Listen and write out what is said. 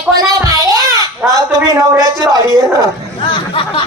कोणा भाड्या? हा, तुम्ही नवऱ्याची भाडी आहे ना.